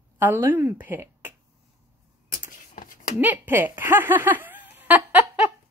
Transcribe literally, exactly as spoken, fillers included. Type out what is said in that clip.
A loom pick. Nitpick.